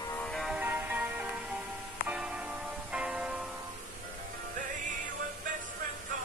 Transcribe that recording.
They were best friends.